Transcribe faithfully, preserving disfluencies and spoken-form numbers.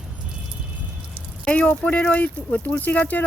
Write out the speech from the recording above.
এই ওপরের ওই তুলসী গাছের।